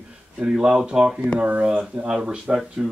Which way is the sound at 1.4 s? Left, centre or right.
Right.